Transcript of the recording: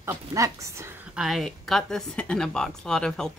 Up next, I got this in a box lot of health